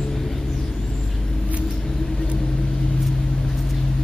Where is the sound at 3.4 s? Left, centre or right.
Centre.